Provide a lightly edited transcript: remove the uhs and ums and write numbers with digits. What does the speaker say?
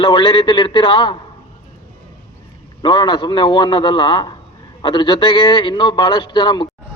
ಎಲ್ಲ ಒಳ್ಳೆ ರೀತಿಯಲ್ಲಿ ಇರ್ತೀರಾ? ನೋಡೋಣ, ಸುಮ್ಮನೆ ಹೂ ಅನ್ನೋದಲ್ಲ. ಅದ್ರ ಜೊತೆಗೆ ಇನ್ನೂ ಬಹಳಷ್ಟು ಜನ.